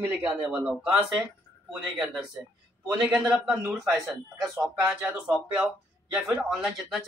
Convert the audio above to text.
लेके आने वाला हूँ। कहाँ से? पुणे के अंदर से। पुणे के अंदर अपना नूर फैशन। अगर शॉप पे आना चाहे तो शॉप पे आओ, या फिर ऑनलाइन जितना।